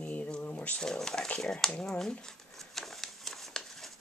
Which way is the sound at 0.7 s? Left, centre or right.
Centre.